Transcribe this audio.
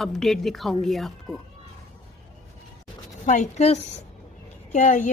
Update दिखाऊंगी आपको। Ficus क्या ये